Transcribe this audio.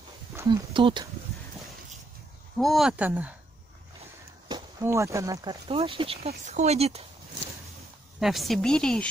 Тут вот она. Вот она, картошечка всходит. А в Сибири еще.